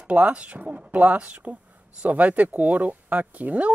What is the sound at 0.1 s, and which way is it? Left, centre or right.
Speech, right.